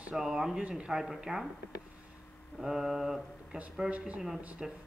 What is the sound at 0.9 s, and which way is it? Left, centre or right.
Speech, centre.